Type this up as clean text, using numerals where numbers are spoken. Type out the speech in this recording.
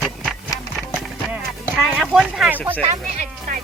ຖ່າຍເອົາຄົນ ถ่ายคนตำแน่ อาจจะถ่าย